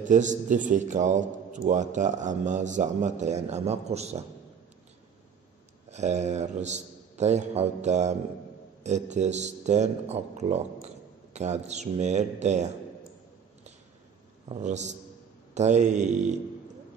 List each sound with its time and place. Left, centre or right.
0.0 s a man's voice: right
5.9 s a man's voice: right
14.5 s a man's voice: right